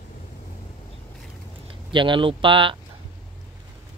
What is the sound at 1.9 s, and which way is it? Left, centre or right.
Speech, centre.